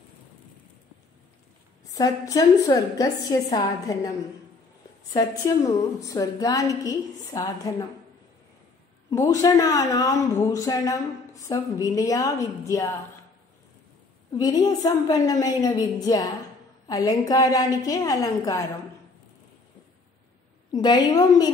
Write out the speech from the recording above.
సత్యం స్వర్గస్య సాధనం. సత్యము స్వర్గానికి సాధనం. భూషణానాం భూషణం స వినయా విద్య. వినయ సంపన్నమైన విద్య అలంకారానికే అలంకారం. దైవం.